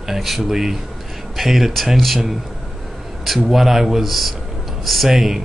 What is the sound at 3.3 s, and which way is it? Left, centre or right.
A man's voice, centre.